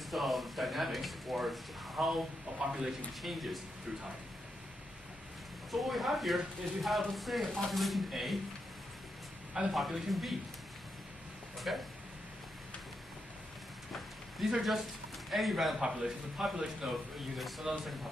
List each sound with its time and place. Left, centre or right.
0.1 s speech: centre
2.6 s speech: right
3.2 s speech: centre
5.7 s speech: centre
9.7 s speech: centre
11.5 s a sound: centre
14.6 s speech: centre
15.8 s speech: centre
16.8 s speech: right
17.4 s speech: centre